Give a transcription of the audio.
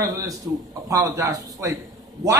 Presidents to apologize for slavery. Why?